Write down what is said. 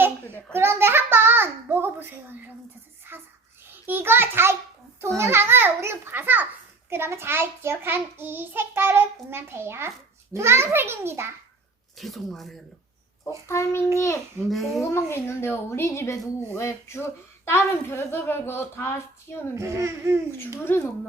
그런데 한번 먹어보세요, 여러분들 사서. 이거 잘 동영상을 우리 봐서 그러면 잘 기억한 이 색깔을 보면 돼요. 네. 주황색입니다. 계속 말해요. 꼭타이밍님 네. 궁금한 게 있는데요. 우리 집에도 왜 줄 다른 별거 별거 다 키우는데 줄은 없나요?